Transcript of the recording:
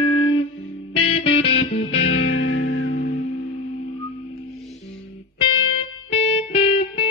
(no speech)